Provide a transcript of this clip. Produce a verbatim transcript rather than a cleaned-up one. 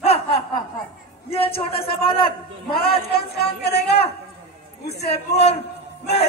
ये छोटा सा बालक महाराज कंस काम करेगा, उससे पूर्व मैं।